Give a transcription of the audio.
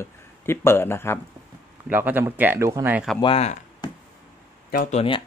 ที่เปิดนะครับ เราก็จะมาแกะดูข้างในครับว่า เจ้าตัวเนี้ย